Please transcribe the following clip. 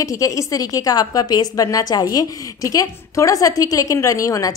ठीक है, इस तरीके का आपका पेस्ट बनना चाहिए। ठीक है, थोड़ा सा थिक लेकिन रनी होना।